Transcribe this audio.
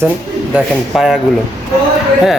দেখেন পায়াগুলো, হ্যাঁ।